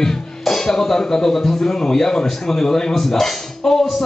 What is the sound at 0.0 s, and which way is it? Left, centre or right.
Speech, centre.